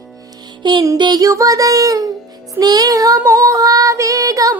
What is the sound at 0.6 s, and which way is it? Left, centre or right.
Music, right.